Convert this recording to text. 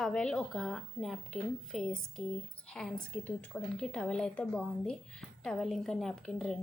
Towel, ఒక napkin ఫేస్కి హ్యాండ్స్కి తుడుచుకోవడానికి టవెల్ అయితే బాగుంది. టవెల్ ఇంకా నాప్కిన్ రెండు.